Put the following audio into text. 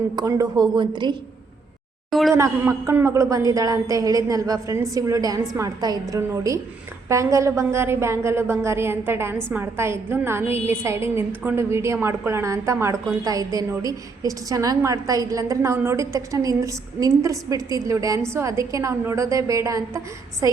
ಕೊಂಡು ಹೋಗುವಂತ್ರಿ. ಇವಳು ನಮ್ಮ ಅಕ್ಕನ ಮಗಳು ಬಂದಿದ್ದಾಳೆ ಅಂತ ಹೇಳಿದ್ನಲ್ವ ಫ್ರೆಂಡ್ಸ್, ಇವಳು ಡ್ಯಾನ್ಸ್ ಮಾಡ್ತಾಯಿದ್ರು ನೋಡಿ. ಬ್ಯಾಂಗಲು ಬಂಗಾರಿ ಬ್ಯಾಂಗಲು ಬಂಗಾರಿ ಅಂತ ಡ್ಯಾನ್ಸ್ ಮಾಡ್ತಾಯಿದ್ಲು. ನಾನು ಇಲ್ಲಿ ಸೈಡಿಗೆ ನಿಂತ್ಕೊಂಡು ವೀಡಿಯೋ ಮಾಡ್ಕೊಳ್ಳೋಣ ಅಂತ ಮಾಡ್ಕೊತಾ ಇದ್ದೆ ನೋಡಿ. ಎಷ್ಟು ಚೆನ್ನಾಗಿ ಮಾಡ್ತಾ ಇದ್ಲು ಅಂದರೆ ನಾವು ನೋಡಿದ ತಕ್ಷಣ ನಿಂದ್ರಿಸ್ಬಿಡ್ತಿದ್ಲು ಡ್ಯಾನ್ಸು. ಅದಕ್ಕೆ ನಾವು ನೋಡೋದೇ ಬೇಡ ಅಂತ.